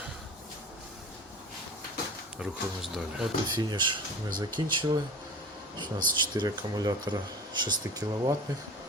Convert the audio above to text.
Рухаємось далі. От і фініш ми закінчили. У нас 4 акумулятора 6 кВт.